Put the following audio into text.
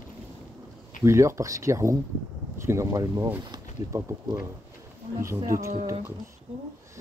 Wheeler parce qu'il y a roue. Parce que normalement, je ne sais pas pourquoi ils ont décrété comme ça.